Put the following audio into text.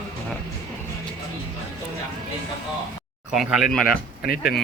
นะฮะ ของทานเล่นมาแล้ว อันนี้เป็น